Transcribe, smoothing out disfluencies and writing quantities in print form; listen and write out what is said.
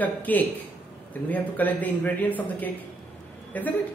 A cake, then we have to collect the ingredients of the cake, isn't it?